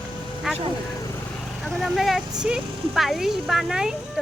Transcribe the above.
এখন আমরা যাচ্ছি বালিশ বানাই। তো।